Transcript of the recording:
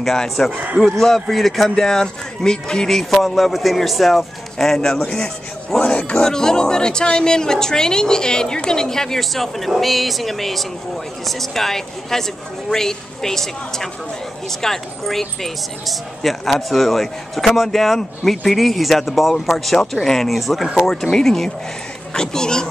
Guys. So we would love for you to come down, meet Petie, fall in love with him yourself, and look at this. What a good Put a little bit of time in with training, and you're going to have yourself an amazing, amazing boy, because this guy has a great basic temperament. He's got great basics. Yeah, absolutely. So come on down, meet Petie. He's at the Baldwin Park Shelter, and he's looking forward to meeting you. Hi, Petie.